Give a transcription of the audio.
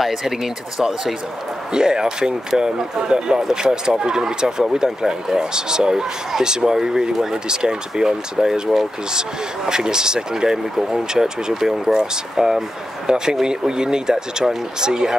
Players heading into the start of the season? Yeah, I think that, like the first half was going to be tough. Like, we don't play on grass, so this is why we really wanted this game to be on today as well, because I think it's the second game we've got Hornchurch, which will be on grass. And I think you need that to try and see how